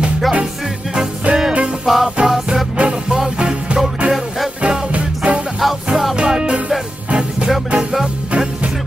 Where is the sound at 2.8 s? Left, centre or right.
Right.